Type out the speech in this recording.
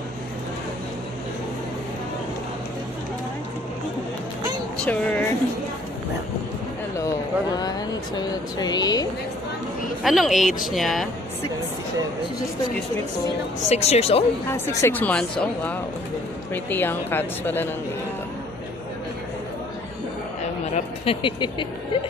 Picture. Hello. 1, 2, 3. Anong age niya? 6. Excuse me po. 6 years old? 6 months. Oh, wow. Pretty young cats pala nandito. Ay, marap.